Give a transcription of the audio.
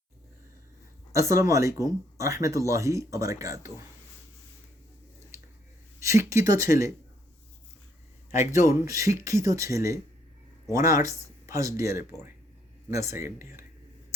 আসসালামু আলাইকুম রহমতুল্লাহি আবরাকাত। শিক্ষিত ছেলে, একজন শিক্ষিত ছেলে অনার্স ফার্স্ট ইয়ারে পড়ে না সেকেন্ড ইয়ারে।